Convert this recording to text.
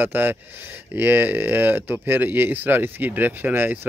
आता है ये, तो फिर ये इस तरह इसकी डायरेक्शन है, इस।